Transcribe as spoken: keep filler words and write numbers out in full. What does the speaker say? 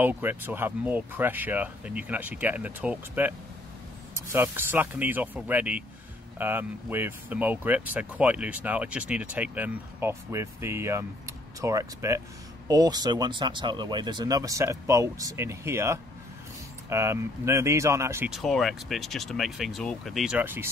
Mole grips will have more pressure than you can actually get in the Torx bit. So I've slackened these off already um, with the mole grips. They're quite loose now. I just need to take them off with the um, Torx bit. Also, once that's out of the way, there's another set of bolts in here. Um, no, these aren't actually Torx bits just to make things awkward. These are actually